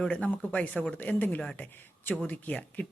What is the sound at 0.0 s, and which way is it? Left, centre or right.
Speech, centre.